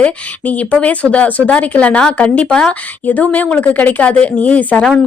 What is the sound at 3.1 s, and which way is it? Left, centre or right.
Speech, left.